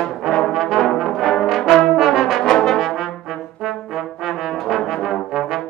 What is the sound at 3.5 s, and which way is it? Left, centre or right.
Trombone, centre.